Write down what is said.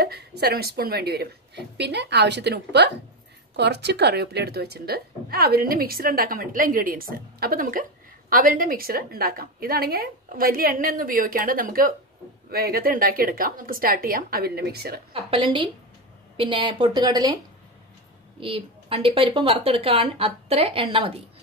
Serving spoon വേണ്ടി വരും. പിന്നെ ആവശ്യത്തിന് ഉപ്പ്, കുറച്ച് കറിവേപ്പില എടുത്ത് വെച്ചിട്ടുണ്ട്. അവലിന്റെ മിക്സർ ഉണ്ടാക്കാൻ വേണ്ടിയിട്ടുള്ള ഇൻഗ്രീഡിയൻസ്. അപ്പൊ നമുക്ക് അവലിന്റെ മിക്സർ ഉണ്ടാക്കാം. ഇതാണെങ്കിൽ വലിയ എണ്ണയൊന്നും ഉപയോഗിക്കാണ്ട് നമുക്ക് വേഗത്തിൽ ഉണ്ടാക്കിയെടുക്കാം. നമുക്ക് സ്റ്റാർട്ട് ചെയ്യാം അവലിന്റെ മിക്സർ. കപ്പലണ്ടിയും പിന്നെ പൊട്ടുകടലയും ഈ അണ്ടിപ്പരിപ്പും വറുത്തെടുക്കാൻ അത്ര എണ്ണ മതി.